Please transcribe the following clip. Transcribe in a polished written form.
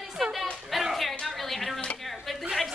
I said that? I don't care. Not really. I don't really care. But I just